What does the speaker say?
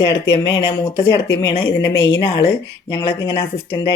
ചേട്ടത്തിയമ്മയാണ്, മൂത്ത ചേട്ടത്തിയമ്മയാണ് ഇതിന്റെ മെയിൻ ആള്. ഞങ്ങളൊക്കെ ഇങ്ങനെ അസിസ്റ്റന്റ്.